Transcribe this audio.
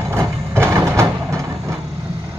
(no speech)